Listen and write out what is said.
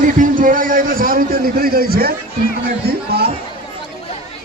Team જોડાઈ જાય તો સારું, તે નીકળી ગઈ છે ટુર્નામેન્ટથી બહાર.